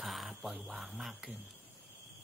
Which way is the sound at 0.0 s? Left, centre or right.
Centre.